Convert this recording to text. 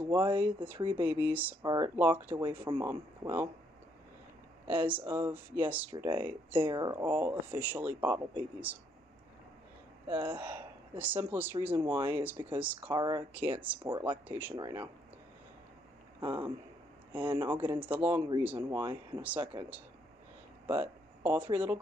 Why the three babies are locked away from mom? Well, as of yesterday, they're all officially bottle babies. The simplest reason why is because Kara can't support lactation right now. And I'll get into the long reason why in a second. But all three little